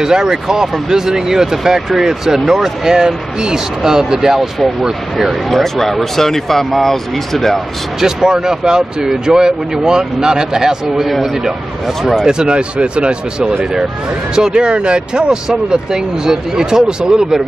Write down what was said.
As I recall from visiting you at the factory, it's north and east of the Dallas-Fort Worth area, correct? That's right. We're 75 miles east of Dallas. Just far enough out to enjoy it when you want and not have to hassle with it when you don't. That's right. It's a nice facility there. So Darren, tell us some of the things that you told us a little bit.